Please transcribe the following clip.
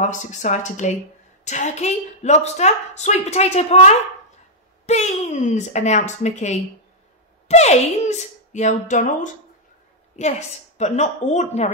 Asked excitedly. Turkey, lobster, sweet potato pie? Beans, announced Mickey. Beans? Yelled Donald. Yes, but not ordinary.